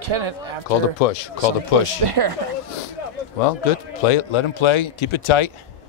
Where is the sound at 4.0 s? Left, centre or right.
Left.